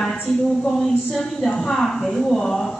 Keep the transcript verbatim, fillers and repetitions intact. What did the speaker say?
基督供应生命的话给我。